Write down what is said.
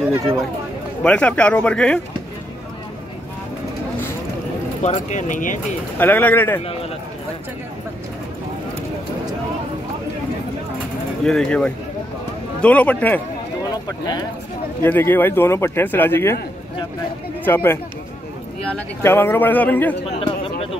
ये देखिए भाई, बड़े साहब क्या रोबर के हैं? पर के नहीं है कि अलग अलग रेट है। ये देखिए भाई दोनों पट्टे हैं। दोनों पट्टे हैं। ये देखिए भाई दोनों पट्टे हैं सिराजी के। चप है। क्या मांग रहे हो बड़े साहब इनके? 1500 रुपये।